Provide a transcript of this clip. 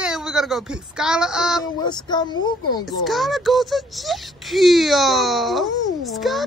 We're gonna go pick Skylar up. Then where's Sky Moo gonna go? Skylar goes to Jackie. Sky.